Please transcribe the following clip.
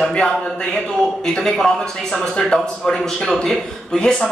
हम भी आम जनता ही हैं, तो इतने इकोनॉमिक्स नहीं समझते, टर्म्स बड़ी मुश्किल होती है। तो ये।